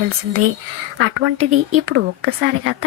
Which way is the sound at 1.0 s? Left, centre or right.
Right.